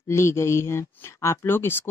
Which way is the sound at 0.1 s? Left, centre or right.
Left.